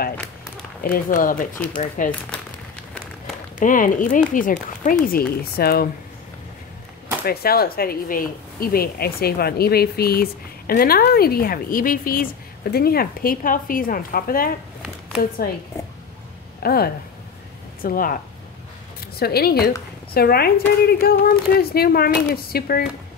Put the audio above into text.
But it is a little bit cheaper because, man, eBay fees are crazy. So if I sell outside of eBay, I save on eBay fees. And then not only do you have eBay fees, but then you have PayPal fees on top of that. So it's like, oh, it's a lot. So anywho, so Ryan's ready to go home to his new mommy, who's super